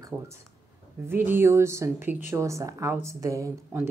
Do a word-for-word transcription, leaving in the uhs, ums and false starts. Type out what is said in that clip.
Court. Videos and pictures are out there on the